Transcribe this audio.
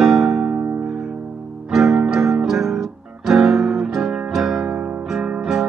Da, da, da, da, da, da.